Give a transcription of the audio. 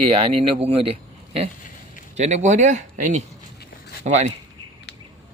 Okey, ni bunga dia. Eh. Macam mana buah dia? Ini. Nampak ni.